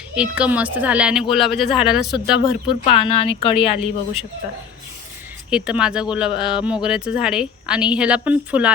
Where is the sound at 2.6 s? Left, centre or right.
Left.